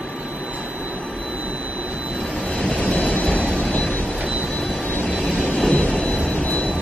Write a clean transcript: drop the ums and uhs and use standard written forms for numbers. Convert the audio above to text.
(no speech)